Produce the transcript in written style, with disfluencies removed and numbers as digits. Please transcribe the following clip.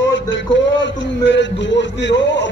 देखो तुम मेरे दोस्त ही हो।